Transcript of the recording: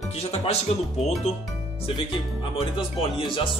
Aqui já tá quase chegando no ponto. Você vê que a maioria das bolinhas já